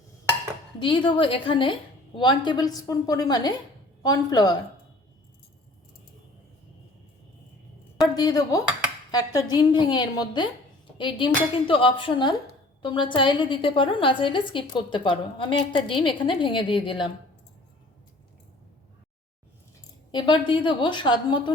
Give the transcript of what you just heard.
দিয়ে দেবো এখানে 1 টেবিল স্পুন পরিমাণে কর্নফ্লাওয়ার। এবার দিয়ে দেবো একটা ডিম ভেঙে এর মধ্যে। এই ডিমটা কিন্তু অপশনাল, তোমরা চাইলে দিতে পারো, না চাইলে স্কিপ করতে পারো। আমি একটা ডিম এখানে ভেঙে দিয়ে দিলাম। এবার দিয়ে দেবো স্বাদ মতো।